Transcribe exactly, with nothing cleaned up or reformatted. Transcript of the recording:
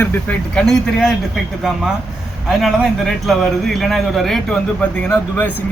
Defect, கண்ணுக்கு தெரியாத defect தாம்மா. அதனால தான் இந்த ரேட்டில் வருது. இல்லைன்னா இதோட ரேட்டு வந்து பார்த்தீங்கன்னா துபாய்.